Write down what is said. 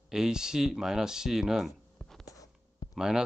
AC-C는 마이너스.